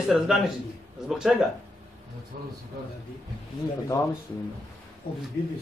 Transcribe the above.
Se razgraničiti. Zbog čega? Nije, pa dali su im. Obezbijedili.